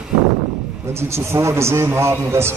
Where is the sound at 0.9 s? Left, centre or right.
Right.